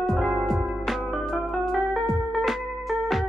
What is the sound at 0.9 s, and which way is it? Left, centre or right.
Music, centre.